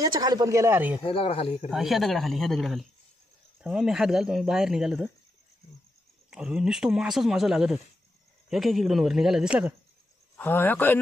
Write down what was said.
याच्या खाली पण गेला अरे. हे दगडाखाली इकडे. हा, ह्या दगडाखाली, ह्या दगडाखाली. थांबा, मी हात घालतो, मी बाहेर निघालो तर. अरे नुसतं मासच मासं लागत. एक एक इकडून वर निघाला, दिसला का? हा, या काय.